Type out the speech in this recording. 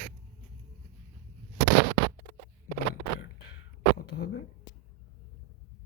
1/3 কত হবে?